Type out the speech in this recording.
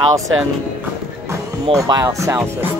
Alsen Mobile Sound System.